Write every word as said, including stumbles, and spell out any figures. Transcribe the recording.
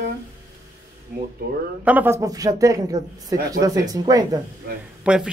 Motor. Não é mais fácil pôr ficha técnica, você te dá cento e É, pode ser. cinquenta? É. Põe a ficha.